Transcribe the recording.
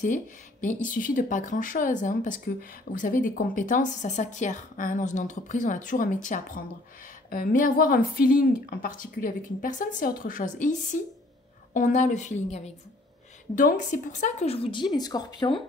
Bien, il suffit de pas grand-chose, hein, parce que vous savez, des compétences, ça s'acquiert. Hein, dans une entreprise, on a toujours un métier à apprendre. Mais avoir un feeling en particulier avec une personne, c'est autre chose. Et ici, on a le feeling avec vous. Donc, c'est pour ça que je vous dis, les scorpions,